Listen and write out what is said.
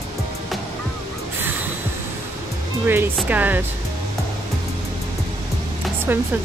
Really scared. Swinford